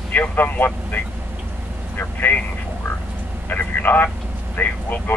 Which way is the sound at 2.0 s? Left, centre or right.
Left.